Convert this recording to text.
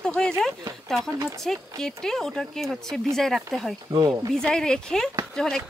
হয়ে যায় তখন হচ্ছে কেটে ওটাকে হচ্ছে ভিজায় রাখতে হয়। ভিজায় রেখে যখন।